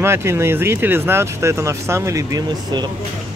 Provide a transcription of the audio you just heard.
Внимательные зрители знают, что это наш самый любимый сыр.